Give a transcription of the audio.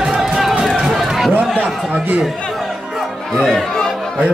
Run that again. Yeah.